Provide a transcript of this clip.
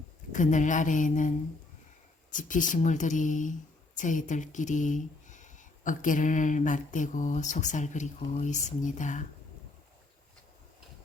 그늘 아래에는 지피식물들이 저희들끼리 어깨를 맞대고 속살거리고 있습니다.